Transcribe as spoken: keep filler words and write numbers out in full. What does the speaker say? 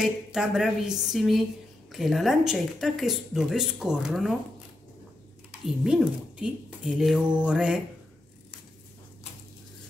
Bravissimi, che è la lancetta che, dove scorrono i minuti e le ore.